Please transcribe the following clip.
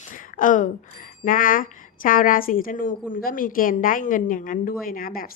เออ นะคะชาวราศีธนูคุณก็มีเกณฑ์ได้เงินอย่างนั้นด้วยนะแบบ